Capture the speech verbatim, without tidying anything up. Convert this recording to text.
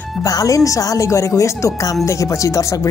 बालेन शाहले गरेको यस्तो काम देखेपछि दर्शक।